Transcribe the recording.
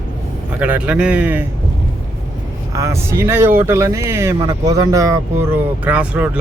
అక్కడ అట్లనే ఆ సీనయ్య హోటల్ అని మన కోదండపూర్ క్రాస్ రోడ్లో.